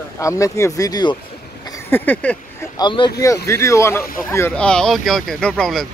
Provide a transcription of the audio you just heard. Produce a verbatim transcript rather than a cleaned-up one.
I'm making a video. I'm making a video one of your. Ah, okay, okay, no problem.